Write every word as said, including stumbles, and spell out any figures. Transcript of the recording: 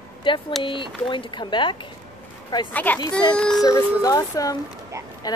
Definitely going to come back. Prices were I got decent, service was food. awesome. Yeah. And